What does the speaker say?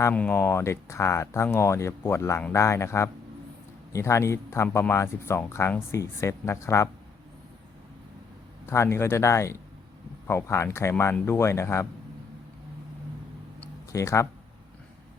ามงอเด็ดขาด ถ้างอเนี่ยจะปวดหลังได้นะครับ นี่ท่านี้ทำประมาณ 12 ครั้ง 4 เซตนะครับ ท่านี้ก็จะได้ เผาผลาญไขมันด้วยนะครับ โอเคครับ